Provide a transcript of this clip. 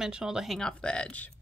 Dimensional to hang off the edge.